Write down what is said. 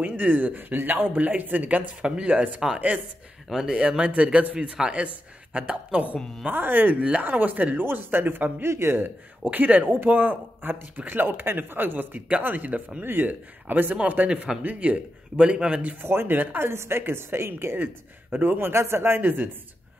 Freunde, Lano beleidigt seine ganze Familie als HS. Er meint, seine ganze Familie ist HS. Verdammt nochmal, Lano, was ist denn los? Ist deine Familie? Okay, dein Opa hat dich beklaut, keine Frage, sowas geht gar nicht in der Familie. Aber es ist immer noch deine Familie. Überleg mal, wenn die Freunde, wenn alles weg ist, Fame, Geld, wenn du irgendwann ganz alleine sitzt.